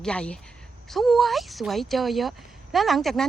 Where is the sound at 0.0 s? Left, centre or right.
Centre.